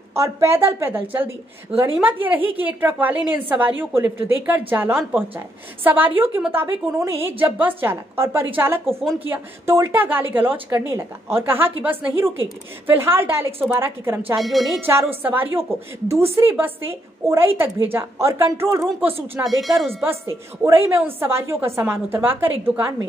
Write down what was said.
और पैदल पैदल चल दिए। गनीमत ये रही कि एक ट्रक वाले ने इन सवारियों को लिफ्ट देकर जालौन पहुंचाया। सवारियों के मुताबिक उन्होंने जब बस चालक और परिचालक को फोन किया तो उल्टा गाली गलौज करने लगा और कहा कि बस नहीं रुकेगी। फिलहाल डायल 112 के कर्मचारियों ने चारों सवारियों को दूसरी बस से उरई तक भेजा और कंट्रोल रूम को सूचना देकर उस बस से उरई में उन सवारियों का सामान उतरवाकर एक दुकान में।